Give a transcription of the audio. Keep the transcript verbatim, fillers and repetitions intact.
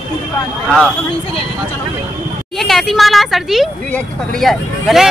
हाँ। तो वहीं से ले लेंगे। चलो। ये कैसी माला है सर जी? ये पकड़ी है। ये।